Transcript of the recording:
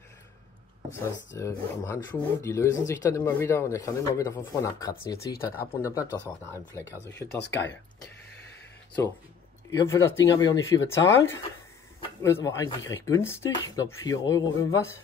Das heißt, mit dem Handschuh, die lösen sich dann immer wieder und ich kann immer wieder von vorne abkratzen. Jetzt ziehe ich das ab und dann bleibt das auch an einem Fleck. Also ich finde das geil. So, für das Ding habe ich auch nicht viel bezahlt. Ist aber eigentlich recht günstig. Ich glaube 4 Euro irgendwas.